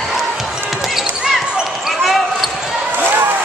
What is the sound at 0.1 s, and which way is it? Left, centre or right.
Basketball bounce, centre.